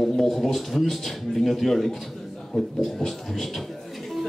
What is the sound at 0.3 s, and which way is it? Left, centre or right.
A man's voice, centre.